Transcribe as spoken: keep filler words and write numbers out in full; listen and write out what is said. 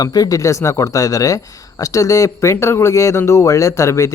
Complete ಡೀಟೇಲ್ಸ್ನ ಕೊಡ್ತಾ ಇದ್ದಾರೆ. ಅಷ್ಟಲ್ಲದೆ ಪೇಂಟರ್ಗಳಿಗೆ ಇದೊಂದು ಒಳ್ಳೆ ತರಬೇತಿ.